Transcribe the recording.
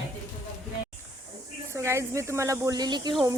So guys, मी तुम्हाला बोललेली की होम.